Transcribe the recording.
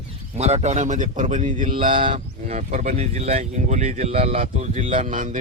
मराठवाड्यामध्ये परभणी जिल्हा, हिंगोली जिल्हा, लातूर जिल्हा, नांदेड.